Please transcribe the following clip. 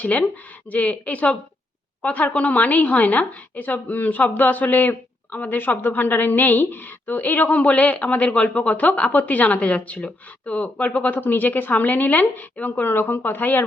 ছিলেন যে এইসব কথার কোনো মানেই হয় না, এসব শব্দ আসলে আমাদের শব্দভাণ্ডারে নেই। তো এইরকম বলে আমাদের গল্পকথক আপত্তি জানাতে যাচ্ছিল। তো গল্পকথক নিজেকে সামলে নিলেন এবং কোনো রকম কথাই আর।